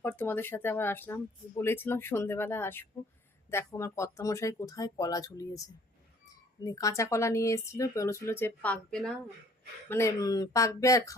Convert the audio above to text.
পর তোমাদের সাথে আবার আসলাম। বলেছিলাম সন্ধেবেলা আসবো। দেখো আমার কর্তামশাই কোথায় কলা ঝুলিয়েছে। উনি কাঁচা কলা নিয়ে এসেছিলো, বলেছিল যে পাকবে না, মানে পাকবে আর।